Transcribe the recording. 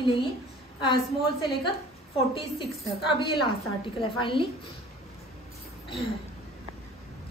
मिलेंगी स्मॉल से लेकर 46 तक। अब ये लास्ट आर्टिकल है फाइनली।